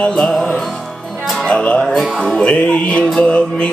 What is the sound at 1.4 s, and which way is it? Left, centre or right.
Music, centre.